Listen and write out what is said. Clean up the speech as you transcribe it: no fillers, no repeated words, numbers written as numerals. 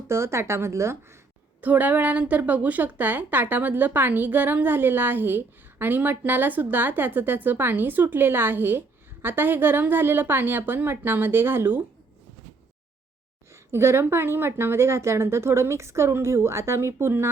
होतं ताटामधलं. थोड्या वेळानंतर बघू शकताय ताटामधलं पाणी गरम झालेलं आहे आणि मटणाला सुद्धा त्याचं त्याचं पाणी सुटलेलं आहे. आता हे गरम झालेलं पाणी आपण मटणामध्ये घालू. गरम पाणी मटणामध्ये घातल्यानंतर थोडं मिक्स करून घेऊ. आता मी पुन्हा.